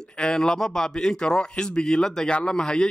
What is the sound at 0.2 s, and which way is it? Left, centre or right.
Speech, centre.